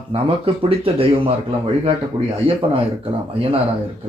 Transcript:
நமக்கு பிடித்த தெய்வமாக இருக்கலாம், வழிகாட்டக்கூடிய ஐயப்பனாக இருக்கலாம், ஐயனாராக இருக்கலாம்.